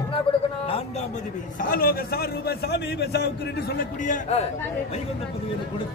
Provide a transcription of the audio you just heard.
நான்காம் பதவி சாலோக சாரூப சாமி சாவுக்கு என்று சொல்லக்கூடிய வைகுந்த பதவி கொடுத்து.